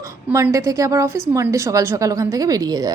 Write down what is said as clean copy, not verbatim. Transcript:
Monday থেকে আবার office, Monday সকাল সকাল ওখান থেকে বেরিয়ে যায়।